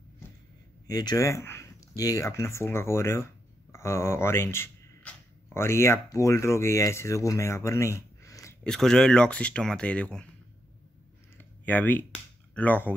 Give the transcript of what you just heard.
ये जो है ये अपने फ़ोन का कवर है ऑरेंज, और ये आप बोल रहे हो ये ऐसे से घूमेगा, पर नहीं, इसको जो है लॉक सिस्टम आता है। देखो ये अभी लॉक हो।